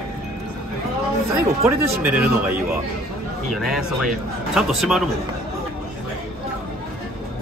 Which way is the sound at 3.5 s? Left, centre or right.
Centre.